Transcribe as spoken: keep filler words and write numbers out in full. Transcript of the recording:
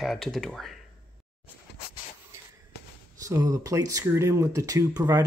Pad to the door. So the plate screwed in with the two provided.